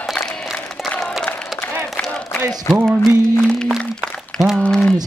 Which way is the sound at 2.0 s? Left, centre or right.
Centre.